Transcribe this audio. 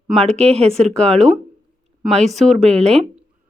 ಮಡಕೆ ಹೆಸರುಕಾಳು, ಮೈಸೂರು ಬೇಳೆ.